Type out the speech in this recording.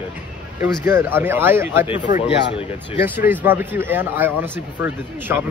It was good. I mean, I preferred, yeah, was really good too. Yesterday's barbecue, and I honestly preferred the shop.